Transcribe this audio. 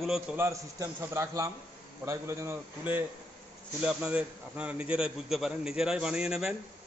তোলার সিস্টেম সব রাখলাম, কড়াইগুলো যেন তুলে তুলে আপনারা নিজেরাই বুঝতে পারেন, নিজেরাই বানিয়ে নেবেন।